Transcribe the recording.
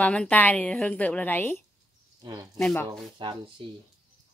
ว่ามันตายนี่เฮิงเติบละได แม่นบ่ สองสามสี่